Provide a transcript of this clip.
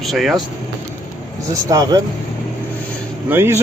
Przejazd zestawem. No i